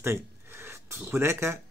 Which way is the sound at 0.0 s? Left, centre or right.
Right.